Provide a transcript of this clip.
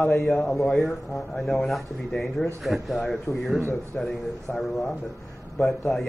A lawyer. I know enough to be dangerous, but I have 2 years of studying the cyberlaw. But